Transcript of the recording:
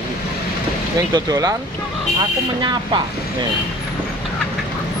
Yang dodolan aku menyapa. Nih.